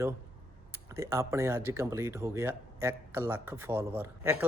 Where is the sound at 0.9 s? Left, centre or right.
Centre.